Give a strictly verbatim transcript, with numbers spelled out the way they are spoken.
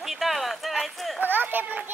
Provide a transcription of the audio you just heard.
踢到了，再来一次。我要给。